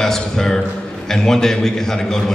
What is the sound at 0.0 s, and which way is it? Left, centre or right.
A man's voice, centre.